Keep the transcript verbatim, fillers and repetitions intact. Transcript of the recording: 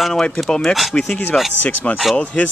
White Pit Bull mix. We think he's about six months old. His